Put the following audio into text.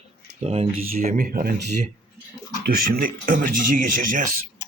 Aynı cici yemi, aynı cici. Dur şimdi öbür ciciyi geçireceğiz.